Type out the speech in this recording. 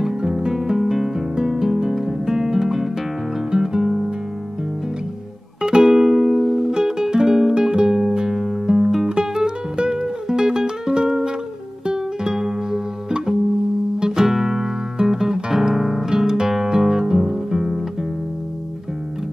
(no speech)